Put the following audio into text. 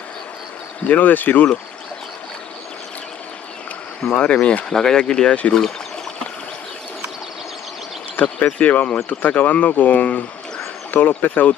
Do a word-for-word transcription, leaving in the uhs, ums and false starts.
Lleno de cirulos. Madre mía, la calle aquí liada de cirulos. Esta especie, vamos, esto está acabando con todos los peces.